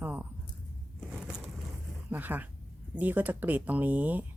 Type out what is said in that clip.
ออก นะคะ ดีก็จะกรีดตรงนี้